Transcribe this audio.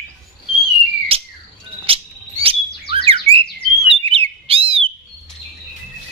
(no speech)